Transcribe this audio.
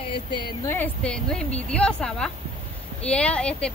No es envidiosa, ¿va? Y ella,